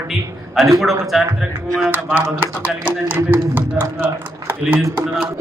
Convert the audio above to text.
అది కూడా ఒక చారిత్రాత్మకమైన మాకు అదృష్టం కలిగిందని చెప్పేసి సందర్భంగా తెలియజేసుకుంటున్నాను.